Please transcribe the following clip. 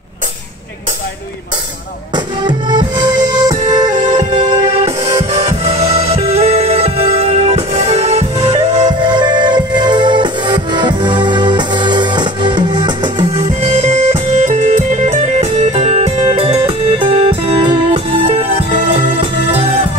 (no speech)